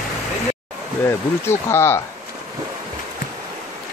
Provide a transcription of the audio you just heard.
그래, 물을 쭉 가.